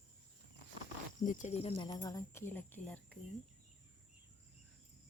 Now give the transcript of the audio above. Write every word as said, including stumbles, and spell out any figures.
இந்த செடியில் மிளகாலாம் கீழே கீழே இருக்குது.